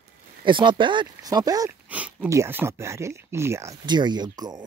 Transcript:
It's not bad. It's not bad. Yeah, it's not bad, eh? Yeah, there you go.